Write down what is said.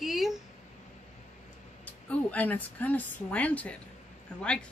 Oh, and it's kind of slanted. I like